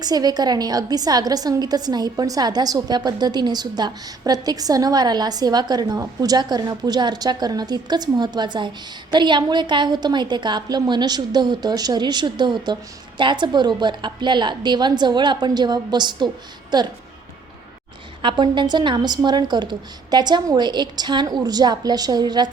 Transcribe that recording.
सेवेकराने अगदी साग्रसंगीतच नाही पण साध्या सोप्या पद्धतीने सुद्धा प्रत्येक सणवाराला सेवा करणं, पूजा करणं, पूजा अर्चा करणं तितकंच महत्त्वाचं आहे. तर यामुळे काय होतं माहिती आहे का, आपलं मन शुद्ध होतं, शरीर शुद्ध होतं. त्याचबरोबर आपल्याला देवांजवळ आपण जेव्हा बसतो तर आपण त्यांचं नामस्मरण करतो, त्याच्यामुळे एक छान ऊर्जा आपल्या शरीरात.